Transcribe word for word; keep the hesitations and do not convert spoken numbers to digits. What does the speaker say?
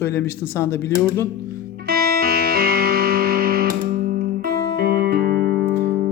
Söylemiştin, sen de biliyordun.